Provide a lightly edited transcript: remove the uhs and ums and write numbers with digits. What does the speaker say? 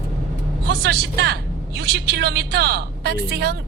헛설 식당 60km. 박스형.